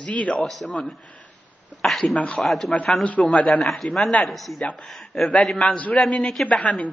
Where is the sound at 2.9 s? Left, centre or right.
Left; by 5.6 s centre.